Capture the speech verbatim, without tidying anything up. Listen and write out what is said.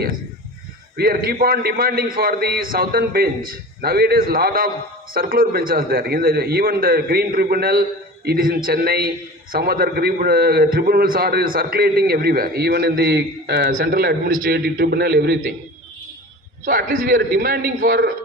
Yes. We are keep on demanding for the southern bench. Nowadays, lot of circular benches there. In the even the Green Tribunal, it is in Chennai. Some other green, uh, tribunals are circulating everywhere. Even in the uh, Central Administrative Tribunal, everything. So at least we are demanding for.